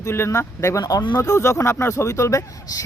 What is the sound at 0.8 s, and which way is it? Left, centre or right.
Speech, left.